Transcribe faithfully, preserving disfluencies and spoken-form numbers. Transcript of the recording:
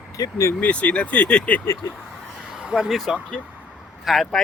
คลิปหนึ่งมีสี่นาที วันนี้สองคลิป ถ่ายไป